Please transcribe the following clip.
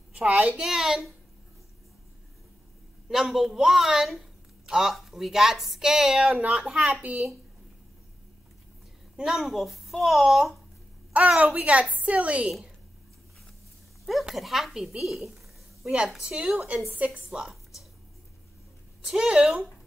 Try again. Number 1. Oh, we got scare, not happy. Number 4. Oh, we got silly. Where could happy be? We have 2 and 6 left. 2.